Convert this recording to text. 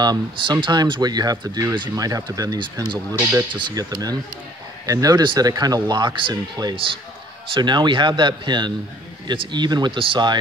Sometimes what you have to do is you might have to bend these pins a little bit just to get them in. And notice that it kind of locks in place. So now we have that pin, it's even with the side.